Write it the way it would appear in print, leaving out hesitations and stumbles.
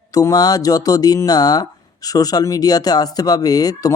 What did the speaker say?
তোমরা যতদিন না সোশ্যাল মিডিয়াতে আসতে পারবে।